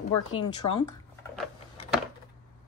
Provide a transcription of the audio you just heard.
Working trunk.